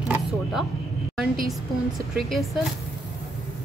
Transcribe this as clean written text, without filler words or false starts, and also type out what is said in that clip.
Soda, 1 teaspoon citric acid.